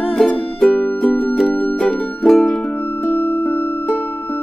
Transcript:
(no speech)